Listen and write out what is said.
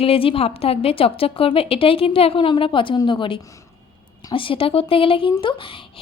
Glazy ভাব থাকবে, চকচক করবে, এটাই কিন্তু এখন আমরা পছন্দ করি। আর সেটা করতে গেলে কিন্তু।